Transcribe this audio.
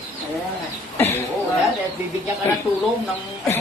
Ayan. Oo, ayan, eh, bibigyan ka ng tulong ng ano.